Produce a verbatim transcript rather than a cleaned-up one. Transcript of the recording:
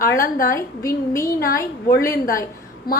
அளந்தாய் விண்மீனாய் ஒளிர்ந்தாய்.